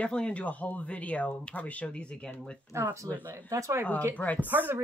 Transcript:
Definitely gonna do a whole video and probably show these again with. Oh, absolutely. That's why we get Brett's. Part of the